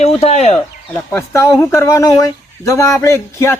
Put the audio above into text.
એવું થાય. એટલે પસ્તાવો શું કરવાનો હોય? જો આપણે.